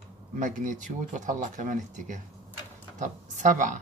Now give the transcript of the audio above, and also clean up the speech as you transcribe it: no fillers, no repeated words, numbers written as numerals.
Magnitude واطلع كمان اتجاه. طب 7.